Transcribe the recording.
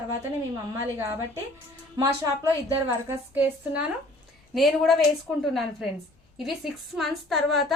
తర్వాతనే మేము అమ్మాలి కాబట్టి మా షాప్లో ఇద్దరు వర్కర్స్కి వేస్తున్నాను, నేను కూడా వేసుకుంటున్నాను ఫ్రెండ్స్. ఇవి 6 మంత్స్ తర్వాత.